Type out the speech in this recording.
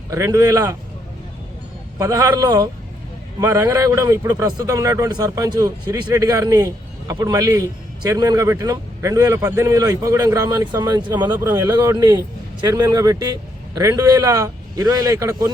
2016లో మా రంగరాయగూడెం ఇప్పుడు ప్రస్తుతం ఉన్నటువంటి సర్పంచ్ శిరీష్ రెడ్డి గారిని అప్పుడు మళ్ళీ చైర్మన్గా పెట్టినాం. 2018లో ఇప్పగూడెం గ్రామానికి సంబంధించిన మందపురం ఎల్లగౌడిని చైర్మన్గా పెట్టి 2020లో ఇక్కడ కొన్ని